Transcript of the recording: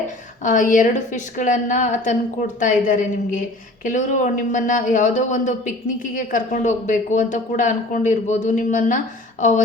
ಎರಡು ಫಿಶ್ಗಳನ್ನು ತಂದು ಕೊಡ್ತಾ ಇದ್ದಾರೆ ನಿಮಗೆ. ಕೆಲವರು ನಿಮ್ಮನ್ನು ಯಾವುದೋ ಒಂದು ಪಿಕ್ನಿಕ್ಕಿಗೆ ಕರ್ಕೊಂಡು ಹೋಗಬೇಕು ಅಂತ ಕೂಡ ಅಂದ್ಕೊಂಡಿರ್ಬೋದು ನಿಮ್ಮನ್ನು.